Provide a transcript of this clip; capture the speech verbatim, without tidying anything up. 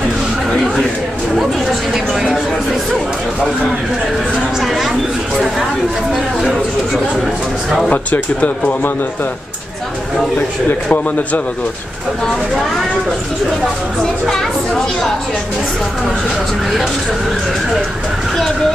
Się nie boisz. Patrzcie, jakie te połamane te. Jak, jak połamane drzewa, zobacz. Patrz, jak wysoko. Będziemy jeszcze wyżej. Kiedy?